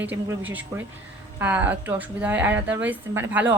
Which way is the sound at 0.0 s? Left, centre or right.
Centre.